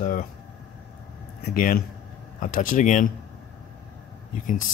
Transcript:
So again, I'll touch it again. You can